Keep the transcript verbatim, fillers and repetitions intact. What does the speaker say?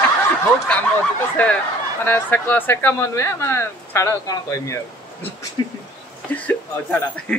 ବହୁତ କାମ ଅଛି। ତ ସେ ମାନେ ସେ ସେ କାମ ନୁହେଁ, ମାନେ ଛାଡ଼, କ'ଣ କହିମି ଆଉ, ହଉ ଛାଡ଼।